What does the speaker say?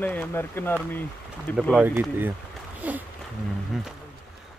نے American army deploy کیتی ہے۔ ہوں۔